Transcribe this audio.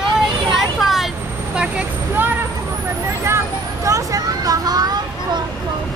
Para el Parque Explora, como pueden ver ya todos hemos bajado con